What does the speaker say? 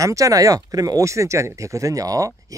남잖아요. 그러면 50cm가 되거든요.